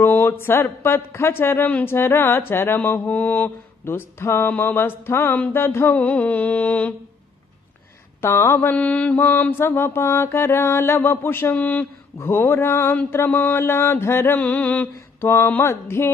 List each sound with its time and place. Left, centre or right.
0.0 s mantra: left
3.1 s mantra: left
5.9 s mantra: left
8.2 s mantra: left
11.5 s mantra: left
14.4 s mantra: left